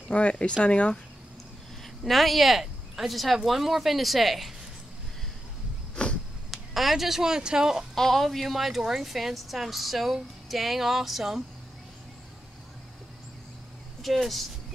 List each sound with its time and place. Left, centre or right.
0.1 s speech: left
2.0 s speech: centre
6.0 s a sound: left
6.5 s speech: centre
7.9 s speech: centre
14.0 s speech: centre